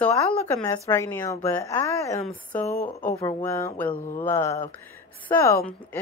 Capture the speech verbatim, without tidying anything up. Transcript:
So I look a mess right now, but I am so overwhelmed with love. So.